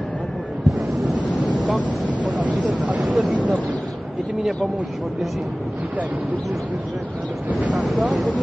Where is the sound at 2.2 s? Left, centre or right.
Right.